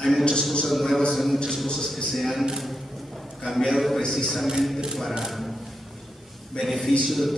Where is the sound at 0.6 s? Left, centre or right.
Centre.